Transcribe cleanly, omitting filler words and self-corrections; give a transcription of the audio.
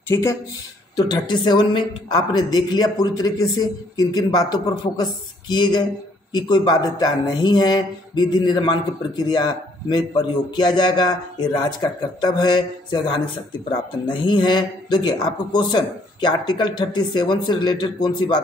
ठीक है, तो 37 में आपने देख लिया पूरी तरीके से किन किन बातों पर फोकस किए गए कि कोई बाध्यता नहीं है, विधि निर्माण की प्रक्रिया में प्रयोग किया जाएगा, ये राज्य का कर्तव्य है, संवैधानिक शक्ति प्राप्त नहीं है। देखिए आपको क्वेश्चन कि आर्टिकल 37 से रिलेटेड कौन सी बात।